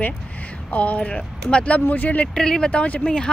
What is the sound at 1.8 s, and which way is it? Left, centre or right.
Speech, left.